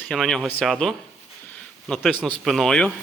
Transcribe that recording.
Я на нього сяду, натисну спиною.